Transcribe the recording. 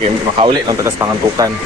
Makauli lang tatas Pangantucan.